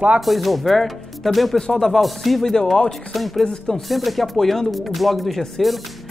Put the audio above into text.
Placo, a Isover, também o pessoal da Valsiva e Dewalt, que são empresas que estão sempre aqui apoiando o blog do Gesseiro.